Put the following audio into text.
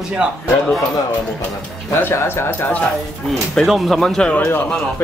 錢啊！我有冇份啊？我有冇份啊？一齊一齊一齊一齊。嗯，俾多50蚊出嚟喎呢度。 10蚊我。